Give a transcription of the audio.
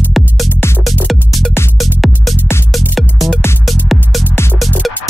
(no speech)